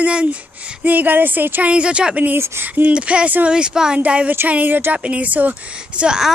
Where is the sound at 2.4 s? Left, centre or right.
Right.